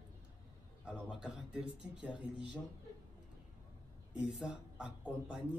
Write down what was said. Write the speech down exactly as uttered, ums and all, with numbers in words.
Alors, bacaractéristique ya religion eza accompagné.